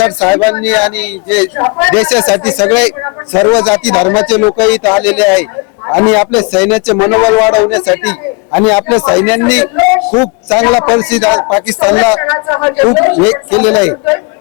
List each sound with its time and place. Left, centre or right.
0.0 s speech: centre